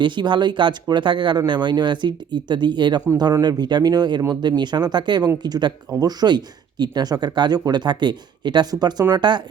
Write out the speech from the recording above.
বেশি ভালোই কাজ করে থাকে, কারণ অ্যামাইনো অ্যাসিড ইত্যাদি এরকম ধরনের ভিটামিনও এর মধ্যে মেশানো থাকে এবং কিছুটা অবশ্যই কীটনাশকের কাজও করে থাকে। এটা সুপার সোনাটা।